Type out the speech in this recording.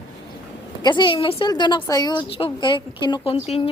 Kasi may sweldo na ako sa YouTube, kaya kinukontinue.